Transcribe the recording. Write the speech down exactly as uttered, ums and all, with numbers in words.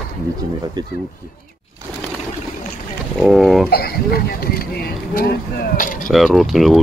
Видите, как эти утки. О, орут.